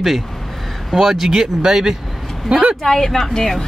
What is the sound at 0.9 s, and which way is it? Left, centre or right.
Speech, centre.